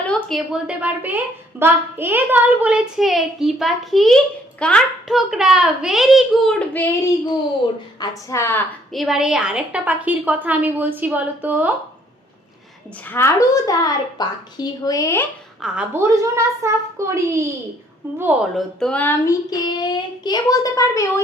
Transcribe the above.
কে বলতে পারবে? বা এ দল বলেছে কি পাখি? কাঠঠোকরা। Very good, very good. আচ্ছা, এবারে আরেকটা পাখির কথা আমি বলছি, বলো তো। ঝাড়ুদার পাখি হয়ে আবর্জনা সাফ করি, বলো তো আমি কে? কে বলতে পারবে? ওই